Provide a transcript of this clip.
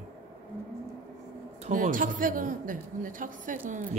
네, 착색은 네, 근데 착색은.